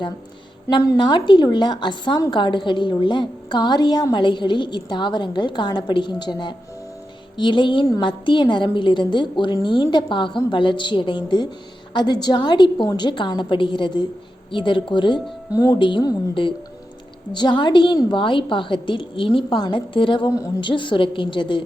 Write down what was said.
நம் நாட்டில் உள்ள அஸ்ஸாம் காடுகளில் உள்ள காரியா மலைகளில் இத்தாவரங்கள் காணப்படுகின்றன. இலையின் மத்திய நரம்பிலிருந்து ஒரு நீண்ட பாகம் வளர்ச்சியடைந்து அது ஜாடி போன்று காணப்படுகிறது. இதற்கொரு மூடியும் உண்டு. ஜாடியின் வாய் பாகத்தில் இனிப்பான திரவம் ஒன்று சுரக்கின்றது.